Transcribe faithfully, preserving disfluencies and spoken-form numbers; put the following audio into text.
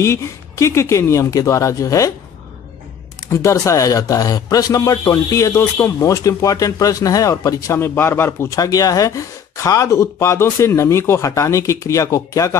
Kick के नियम के द्वारा जो है दर्शाया जाता है। प्रश्न नंबर ट्वेंटी है दोस्तों, मोस्ट इंपॉर्टेंट प्रश्न है और परीक्षा में बार बार पूछा गया है। खाद्य उत्पादों से नमी को हटाने की क्रिया को क्या कहा?